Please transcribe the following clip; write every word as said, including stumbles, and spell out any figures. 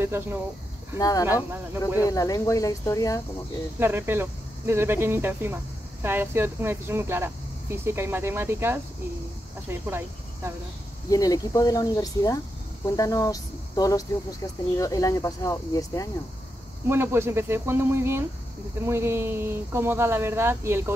Letras no. Nada, ¿no? Nada, nada, no puedo. Creo Que la lengua y la historia como que... La repelo, desde pequeñita encima. O sea, ha sido una decisión muy clara. Física y matemáticas y a seguir por ahí, la verdad. Y en el equipo de la universidad, cuéntanos todos los triunfos que has tenido el año pasado y este año. Bueno, pues empecé jugando muy bien, empecé muy cómoda, la verdad, y el coach